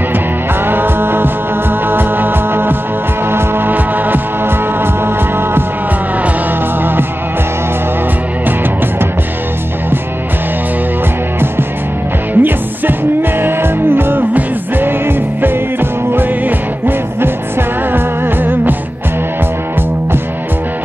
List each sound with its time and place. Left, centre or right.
0.7 s music: right
12.4 s music: right